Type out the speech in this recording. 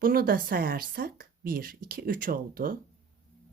Bunu da sayarsak 1, 2, 3 oldu.